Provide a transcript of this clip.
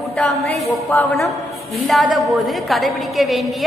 கூட்டாண்மை ஒப்பாவணம் இல்லாத போது கடைபிடிக்க வேண்டிய.